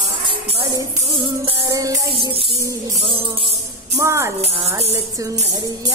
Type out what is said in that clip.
बड़ी सुंदर लगती हो। माँ लाल चुनरिया।